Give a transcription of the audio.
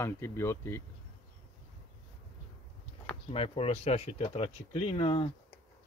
Antibiotic. Mai folosea și tetraciclină.